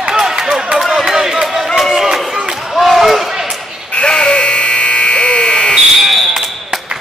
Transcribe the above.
Go, go, go, go, go, go, go.